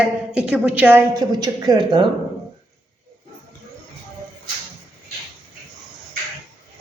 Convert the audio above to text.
2,5'a 2,5 kırdım.